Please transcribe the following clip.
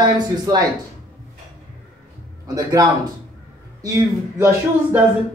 Times you slide on the ground. If your shoes doesn't